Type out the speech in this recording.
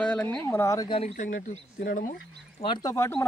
కూరగాయలన్నీ మన ఆరోగ్యానికి తగినట్టు తినడము, వాటితో పాటు మన.